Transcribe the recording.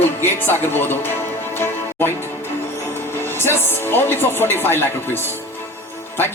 Gates ಆಗಿರ್ಬೋದು. Point just only for ₹45 lakh. Thank.